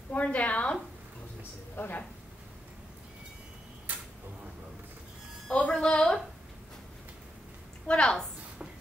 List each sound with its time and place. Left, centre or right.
0.1 s a woman's voice: left
1.8 s speech: left
5.5 s a sound: left
7.8 s a woman's voice: left